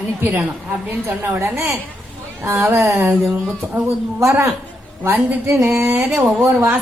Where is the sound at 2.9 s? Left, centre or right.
Right.